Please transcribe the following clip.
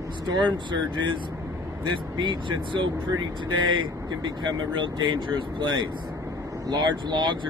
Storm surges, this beach that's so pretty today can become a real dangerous place. Large logs are